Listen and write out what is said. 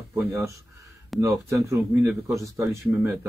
ponieważ no, w centrum gminy wykorzystaliśmy metal.